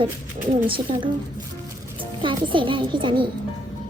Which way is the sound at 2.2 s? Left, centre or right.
Right.